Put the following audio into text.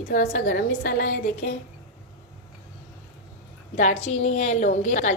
थोड़ा सा गरम मसाला है, देखें, दालचीनी है, लौंगी, काली।